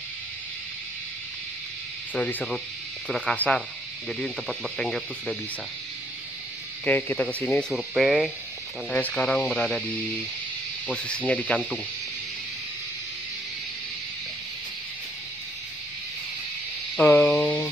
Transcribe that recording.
Sudah diserut, sudah kasar. Jadi tempat bertengger tuh sudah bisa. Oke, kita ke sini survei. Saya sekarang berada di posisinya di Cantung.